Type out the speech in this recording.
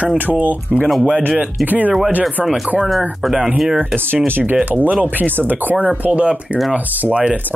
Trim tool. I'm gonna wedge it. You can either wedge it from the corner or down here. As soon as you get a little piece of the corner pulled up, you're gonna slide it.